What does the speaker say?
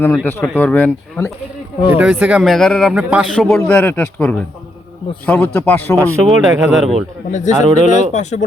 আপনি টেস্ট করতে পারবেন। এটা হচ্ছে গিয়ে মেগারের আপনি 500 ভোল্ট দিয়ে টেস্ট করবেন, সর্বোচ্চ 500 volt. 500 volt, 1000 volt. মানে আর ওটা হলো 500।